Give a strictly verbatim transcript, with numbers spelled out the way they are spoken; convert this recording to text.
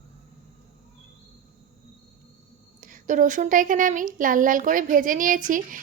তো রসুনটা এখানে আমি লাল লাল করে ভেজে নিয়েছি।